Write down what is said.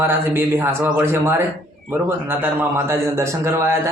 છે, બે બે હાંસવા પડશે મારે, બરોબર. અને અત્યારમાં માતાજીના દર્શન કરવા આવ્યા હતા.